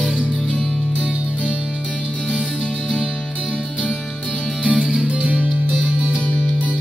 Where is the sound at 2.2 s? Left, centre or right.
Left.